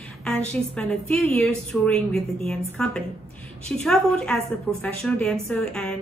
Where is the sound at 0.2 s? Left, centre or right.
Centre.